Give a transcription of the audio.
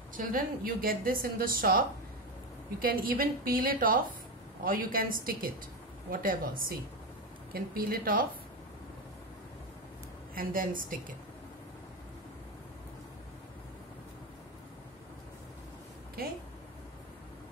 Children, you get this in the shop. You can even peel it off or you can stick it, whatever. See, you can peel it off and then stick it. Okay.